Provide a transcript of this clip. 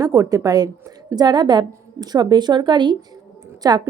করতে পারেন। যারা সব বেসরকারি চাকরি।